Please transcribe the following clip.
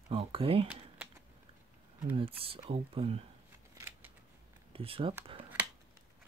Okay, let's open this up.